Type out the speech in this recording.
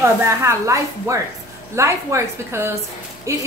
About how life works. Life works because it